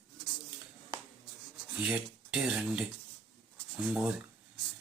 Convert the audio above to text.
829.